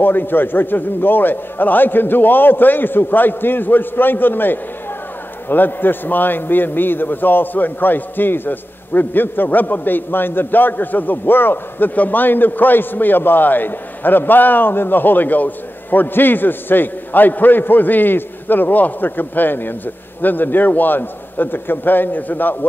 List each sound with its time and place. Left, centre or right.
0.0 s a man's voice: left